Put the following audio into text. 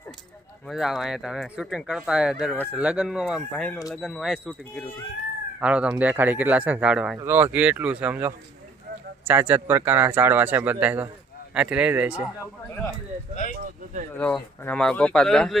મજા આવે અહીંયા. તમે શૂટિંગ કરતા હોય દર વર્ષે લગ્નનું, આમ ભાઈનું લગ્નનું અહીં શૂટિંગ કર્યું હતું. હાલો, તમે દેખાડી કેટલા છે ને ઝાડવા. જો કેટલું છે, સમજો, ચાર ચાર પ્રકારના ઝાડવા છે બધા, તો અહીંથી લઈ જાય છે. જો, અને અમારા ગોપાલ.